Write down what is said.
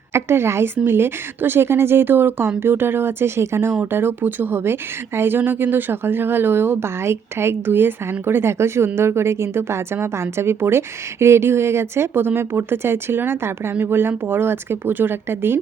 একটা রাইস মিলে। তো সেখানে যেহেতু ওর কম্পিউটারও আছে, সেখানে ওটারও পুজো হবে, তাই জন্য কিন্তু সকাল সকাল ও বাইক ঠাইক ধুয়ে স্নান করে দেখো সুন্দর করে কিন্তু পাজামা পাঞ্জাবি পরে রেডি হয়ে গেছে। প্রথমে পড়তে চাইছিল না, তারপরে আমি বললাম পরো, আজকে পুজোর একটা দিন।